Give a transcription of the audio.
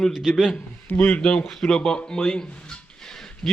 Gibi bu yüzden kusura bakmayın.